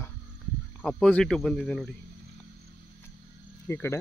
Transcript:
Opposite ಬಂದಿದೆ ನೋಡಿ ಈ ಕಡೆ.